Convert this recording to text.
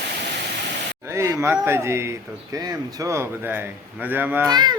જય માતાજી. તો કેમ છો બધાય, મજામાં?